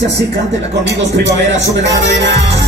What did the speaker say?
Así, cántela conmigo, es primavera, sube la mano.